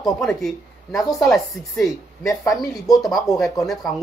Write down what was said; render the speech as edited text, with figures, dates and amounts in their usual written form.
Comprendre ke nazosala succès, mais famille libota bakoreconnaître yango.